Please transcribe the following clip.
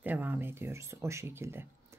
Devam ediyoruz o şekilde.